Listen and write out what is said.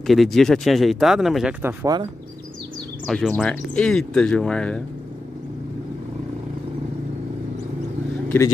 Aquele dia já tinha ajeitado, né? Mas já que tá fora. Ó o Gilmar. Eita, Gilmar, velho. Aquele dia.